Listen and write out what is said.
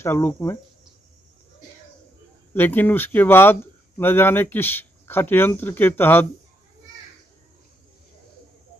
लोक में। लेकिन उसके बाद न जाने किस षड्यंत्र के तहत।